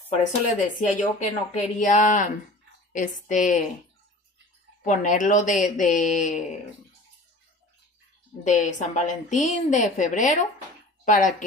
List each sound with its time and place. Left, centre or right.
0.2 s a woman's voice: left
4.8 s a woman's voice: left
8.5 s a woman's voice: left